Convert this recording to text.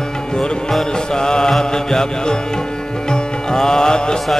گر پرساد جپ۔ آد۔